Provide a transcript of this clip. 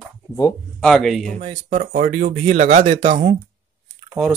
वो आ गई है। मैं इस पर ऑडियो भी लगा देता हूँ और।